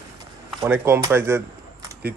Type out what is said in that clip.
অনেক কম প্রাইসে।